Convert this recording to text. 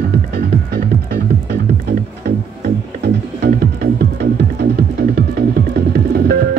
(no speech)